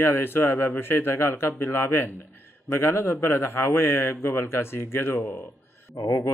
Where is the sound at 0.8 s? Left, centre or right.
Left.